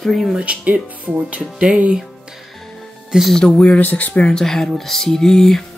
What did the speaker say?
Pretty much it for today. This is the weirdest experience I had with a CD.